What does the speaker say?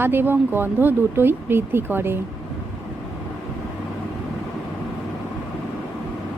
এবং গন্ধ দুটোই বৃদ্ধি করে।